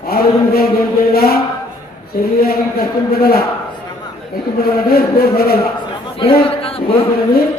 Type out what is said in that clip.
6 నిమిషాలు ఏం చేయాలా? శరీరానికి కష్టం పెట్టాలా? కష్టం పెట్టాలంటే స్పోర్ట్స్ ఆడాలా. అంటే స్పోర్ట్స్ అనేది.